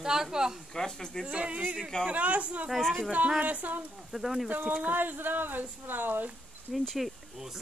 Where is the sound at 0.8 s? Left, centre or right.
Left.